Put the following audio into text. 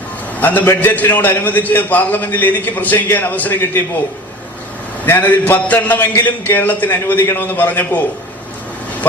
അന്ന് ബഡ്ജറ്റിനോടനുബന്ധിച്ച് പാർലമെന്റിൽ എനിക്ക് പ്രസംഗിക്കാൻ അവസരം കിട്ടിയപ്പോൾ ഞാനതിൽ 10 എണ്ണമെങ്കിലും കേരളത്തിന് അനുവദിക്കണമെന്ന് പറഞ്ഞപ്പോ.